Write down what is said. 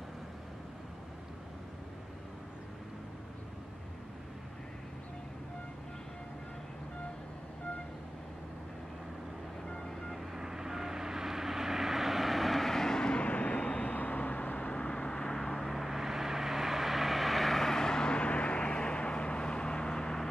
(no speech)